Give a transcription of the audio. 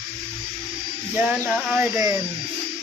Jan Arden.